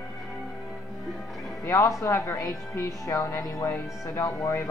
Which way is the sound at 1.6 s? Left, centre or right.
Left.